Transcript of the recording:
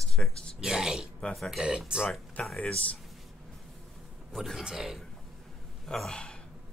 Fixed. Yay. Perfect. Good. Right, that is... What do we do?